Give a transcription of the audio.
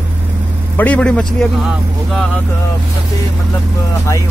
बड़ी बड़ी मछली अभी। हाँ होगा सबसे मतलब हाई।